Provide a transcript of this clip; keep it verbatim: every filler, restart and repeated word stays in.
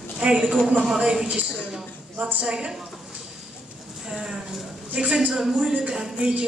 Eigenlijk ook nog maar eventjes uh, wat zeggen. Uh, ik vind het wel moeilijk en een beetje.